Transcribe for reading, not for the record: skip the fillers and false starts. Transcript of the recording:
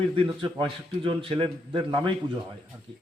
দিন হচ্ছে 65 জন ছেলেদের নামেই পুজো হয় আর কি।